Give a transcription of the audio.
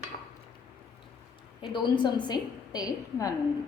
हे 2 चमचे तेल घालून घेऊ.